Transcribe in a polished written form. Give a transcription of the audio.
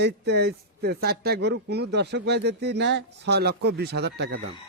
এই চারটা গরু কোনো দর্শক ভাই যদি নেয় 6,20,000 টাকা দাম।